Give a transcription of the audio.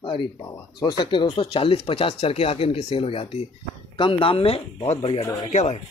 अरे बाबा, सोच सकते हो दोस्तों, 40-50 चरखे आके इनकी सेल हो जाती है। कम दाम में बहुत बढ़िया डोर है। क्या भाई?